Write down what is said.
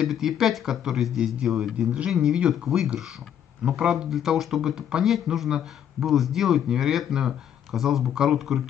Бит Е5, который здесь делает Дин Лижэнь, не ведет к выигрышу. Но, правда, для того, чтобы это понять, нужно было сделать невероятную, казалось бы, короткую.